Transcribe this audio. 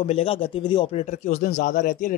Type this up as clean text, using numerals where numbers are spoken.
मिलेगा। गतिविधि ऑपरेटर की उस दिन ज़्यादा रहती है।